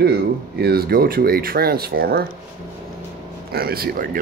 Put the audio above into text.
Do is go to a transformer. Let me see if I can get